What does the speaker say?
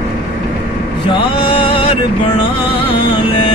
یار بنا لے۔